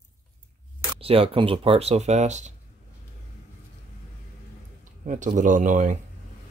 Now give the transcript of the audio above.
See how it comes apart so fast? That's a little annoying.